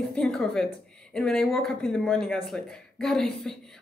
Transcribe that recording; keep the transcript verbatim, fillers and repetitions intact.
Think of it. And when I woke up in the morning, I was like, God, I,